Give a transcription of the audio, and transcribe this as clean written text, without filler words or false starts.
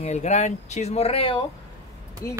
El gran chismorreo. Y